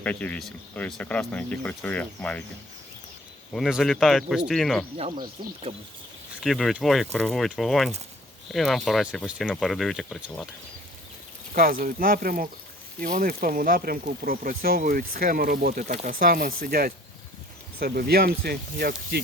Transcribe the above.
5,8, тобто якраз на яких працює Мавіки. Вони залітають постійно, скидують воги, коригують вогонь і нам по рації постійно передають, як працювати. Вказують напрямок, і вони в тому напрямку пропрацьовують. Схема роботи така сама, сидять в себе в ямці, як ті.